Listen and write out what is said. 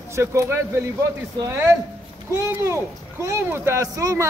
שקוראת בליבות ישראל, קומו, קומו, תעשו.